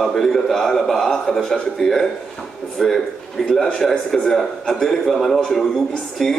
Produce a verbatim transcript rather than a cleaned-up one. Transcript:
בליגת העל הבאה, החדשה שתהיה, ובגלל שהעסק הזה, הדלק והמנוע שלו יהיו עסקיים.